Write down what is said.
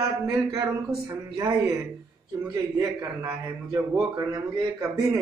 मिलकर उनको समझाइए कि मुझे ये करना है, मुझे वो करना है, मुझे ये कभी नहीं।